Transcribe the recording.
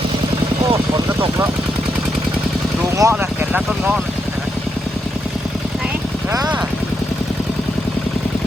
โอ้ฝนก็ตกแล้ว ดูเงาะนะเห็นแล้วต้นเงาะนะ ไหน อ่า